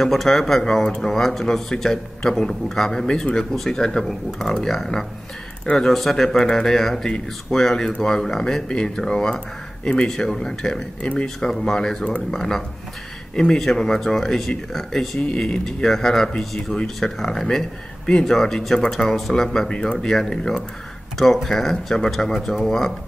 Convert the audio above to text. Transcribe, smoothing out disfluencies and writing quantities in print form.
Jumper ရဲ့ background ကိုကျွန်တော်စိတ်ကြိုက်ဓာတ်ပုံတစ်ခုထားမယ်။မိတ်ဆွေလည်းကိုယ်စိတ်ကြိုက်ဓာတ်ပုံတစ်ခုထားလို့ရတယ်နော်။အဲ့တော့ကျွန်တော် set တဲ့ panel တွေကဒီ square လေးကိုသွားယူလာမယ်။ပြီးရင်ကျွန်တော်က image ကိုလှမ်းထည့်မယ်။ Image ကဘာမှလဲဆိုတော့ဒီမှာနော် image မှာကျွန်တော် HEAD header BG ဆိုပြီးတစ်ချက်ထားလိုက်မယ်။ပြီးရင်ကျွန်တော်ဒီ jumper ကို select မှတ်ပြီးတော့ဒီကနေပြီးတော့ dot ခံ jumper မှာကျွန်တော်က